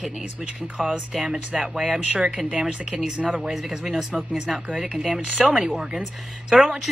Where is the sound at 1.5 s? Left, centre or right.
Centre.